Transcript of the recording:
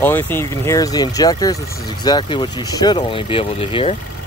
Only thing you can hear is the injectors, which is exactly what you should only be able to hear.